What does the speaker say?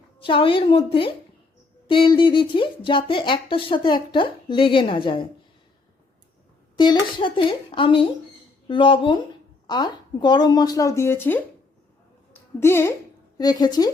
চাউয়ের মধ্যে তেল দিয়ে দিচ্ছি যাতে একটার সাথে একটা লেগে না যায়। তেলের সাথে আমি লবণ আর গরম মশলাও দিয়েছি, দিয়ে রেখেছি।